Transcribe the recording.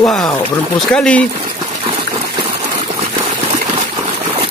Wow, berlumpur sekali.